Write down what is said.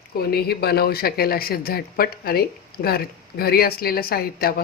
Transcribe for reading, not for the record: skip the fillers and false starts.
कोणीही बनवू शकेल असे झटपट आणि घरी असलेल्या साहित्यापासून.